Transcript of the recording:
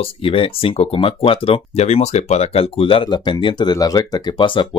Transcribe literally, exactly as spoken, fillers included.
y B cinco coma cuatro. Ya vimos que para calcular la pendiente de la recta que pasa por